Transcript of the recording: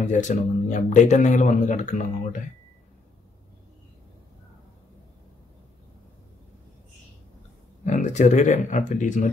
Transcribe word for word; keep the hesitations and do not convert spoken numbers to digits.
വിചാരിച്ചിട്ടുണ്ടോ. ഇനി അപ്ഡേറ്റ് എന്തെങ്കിലും വന്ന് കിടക്കണ്ടോ നോക്കട്ടെ. എന്താ ചെറിയൊരു M R P ഇരുന്നൂറ്റി.